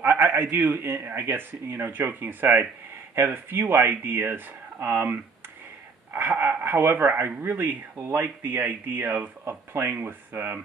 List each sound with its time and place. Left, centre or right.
0.4 s a man's voice: right